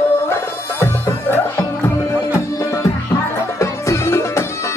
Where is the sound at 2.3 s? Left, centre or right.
Left.